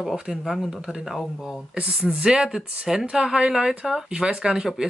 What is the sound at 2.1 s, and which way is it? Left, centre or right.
Speech, right.